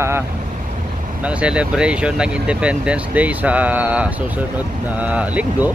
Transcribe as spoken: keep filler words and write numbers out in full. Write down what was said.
ng celebration ng Independence Day sa susunod na linggo.